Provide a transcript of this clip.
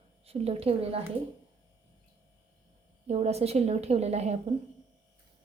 शिल्लक ठेवलेलं आहे, एवढंसं शिल्लक ठेवलेलं आहे आपण.